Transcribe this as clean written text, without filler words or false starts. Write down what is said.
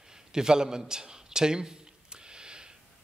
Development team.